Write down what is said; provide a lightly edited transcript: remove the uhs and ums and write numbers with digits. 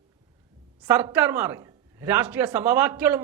സർക്കാർ മാറി, രാഷ്ട്രീയ സമവാക്യങ്ങളും.